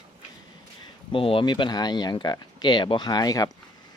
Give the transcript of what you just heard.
บ่ฮู้ว่ามีปัญหาอิหยังก็แก้บ่หายครับ